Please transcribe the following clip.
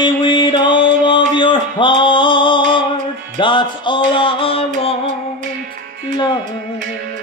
With all of your heart, that's all I want, love.